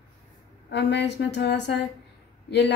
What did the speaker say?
अब मैं इसमें थोड़ा सा ये।